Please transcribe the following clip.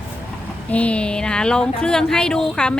นี่นะคะลองเครื่องให้ดูค่ะ